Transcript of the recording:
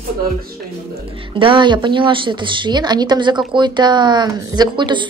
Подарок с Shein дали. Да, я поняла, что это Shein. Они там за какую-то.